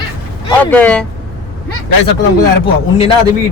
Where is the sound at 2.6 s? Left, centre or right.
Centre.